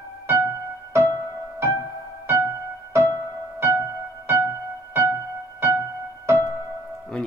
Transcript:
When